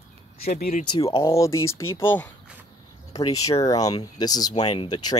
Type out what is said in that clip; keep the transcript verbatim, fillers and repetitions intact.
Tributed to all of these people. Pretty sure um, this is when the train